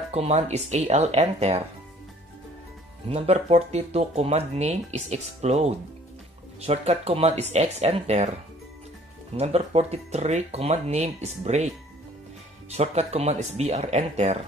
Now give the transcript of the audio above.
Command is KL enter. Number 42, command name is explode. Shortcut command is X enter. Number 43, command name is break. Shortcut command is BR enter.